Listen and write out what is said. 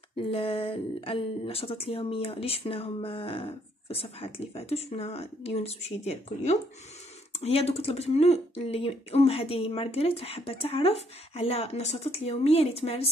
النشاطات اليومية اللي شفناهم في الصفحات اللي فاتوا، شفنا يونس وش يدير كل يوم. هي دوك طلبت منه، الأم هذه مارغريت حابة تعرف على النشاطات اليومية اللي تمارس.